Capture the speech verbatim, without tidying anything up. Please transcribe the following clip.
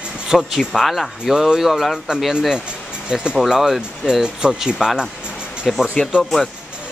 Xochipala. Yo he oído hablar también de este poblado de, de Xochipala, que por cierto, pues